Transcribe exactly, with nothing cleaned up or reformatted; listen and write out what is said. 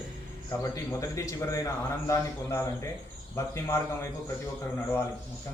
కాబట్టి మొదటిది చివరిదైన ఆనందాన్ని పొందాలంటే భక్తి మార్గం వైపు ప్రతి ఒక్కరూ నడవాలి. ముఖ్యంగా.